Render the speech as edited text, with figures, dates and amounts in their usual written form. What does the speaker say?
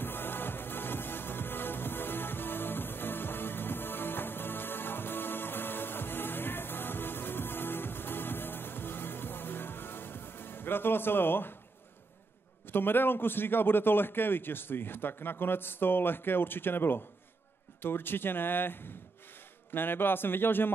Gratulace, Leo. V tom medailonku si říkal, bude to lehké vítězství, tak nakonec to lehké určitě nebylo. To určitě ne. Ne, nebylo. Já jsem viděl, že